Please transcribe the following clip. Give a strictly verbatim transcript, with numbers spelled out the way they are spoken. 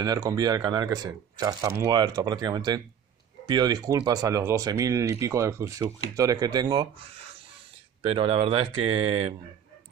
Con vida el canal, que se, ya está muerto prácticamente. Pido disculpas a los doce mil y pico de suscriptores que tengo, pero la verdad es que